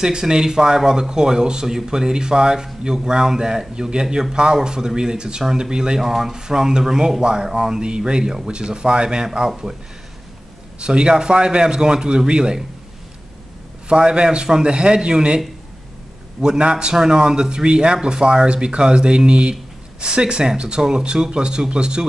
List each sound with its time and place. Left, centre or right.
0.0 s speech: centre
5.9 s speech: centre
10.8 s speech: right
13.8 s speech: right